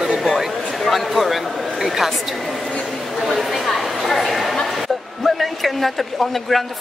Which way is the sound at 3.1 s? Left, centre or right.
Centre.